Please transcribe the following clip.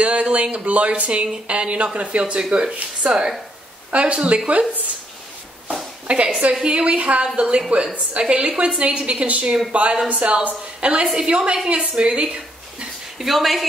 Gurgling, bloating, and you're not going to feel too good. So, over to liquids. Okay, so here we have the liquids. Okay, liquids need to be consumed by themselves, unless if you're making a smoothie,